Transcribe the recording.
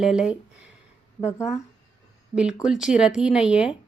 आहे बघा, बिलकुल चिरतही नाही आहे.